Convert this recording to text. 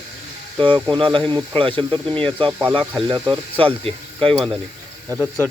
तर कोणालाही मुतखडा असेल तर तुम्ही याचा पाला खाल्ला तर चालते, काही वांधा नाही. आता.